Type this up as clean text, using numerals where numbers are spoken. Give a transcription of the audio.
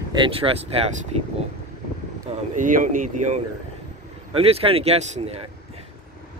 And trespass people. And you don't need the owner. I'm just kind of guessing that.